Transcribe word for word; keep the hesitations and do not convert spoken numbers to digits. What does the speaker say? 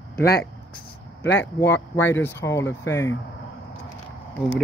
Black, Black Writers Hall of Fame. Over there.